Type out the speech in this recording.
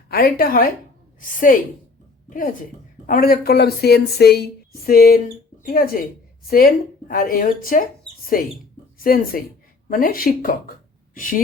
আরেকটা হয় সেই, ঠিক আছে? আমরা যে করলাম সেন সেই, সেন, ঠিক আছে, সেন, আর এ হচ্ছে সেই, সেনসেই মানে শিক্ষক।